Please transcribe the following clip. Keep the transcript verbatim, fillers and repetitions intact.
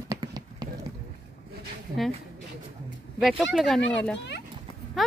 हैं? बैकअप लगाने वाला। हाँ।